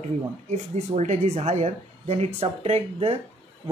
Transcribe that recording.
We want. If this voltage is higher, then it subtract the